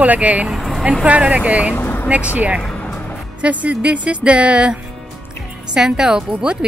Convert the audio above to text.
Again and crowded again next year. So this is the center of Ubud.